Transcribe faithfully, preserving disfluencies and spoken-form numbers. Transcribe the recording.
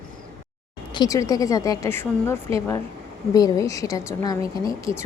খিচুড়ি থেকে যাতে একটা সুন্দর ফ্লেভার বেরোয় সেটার জন্য আমি এখানে কিছু।